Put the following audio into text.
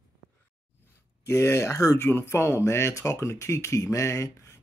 Yeah, I heard you on the phone, man, talking to Kiki, man.